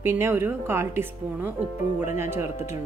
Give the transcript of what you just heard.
പിന്നെ ഒരു 1/4 ടീസ്പൂണ് ഉപ്പും കൂടെ ഞാൻ ചേർത്തിട്ടുണ്ട്.